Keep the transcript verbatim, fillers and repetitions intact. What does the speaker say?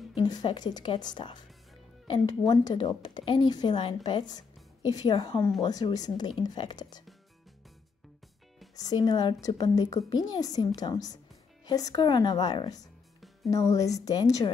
Infected cat stuff, and won't adopt any feline pets if your home was recently infected. Similar to panleukopenia symptoms has coronavirus, no less dangerous.